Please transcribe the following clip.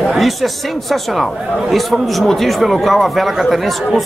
Isso é sensacional. Esse foi um dos motivos pelo qual a vela catarinense